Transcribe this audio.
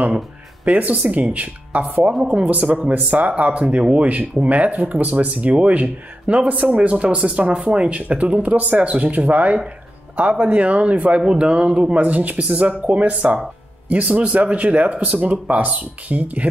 Pensa o seguinte: a forma como você vai começar a aprender hoje, o método que você vai seguir hoje, não vai ser o mesmo até você se tornar fluente. É tudo um processo, a gente vai avaliando e vai mudando, mas a gente precisa começar. Isso nos leva direto para o segundo passo, que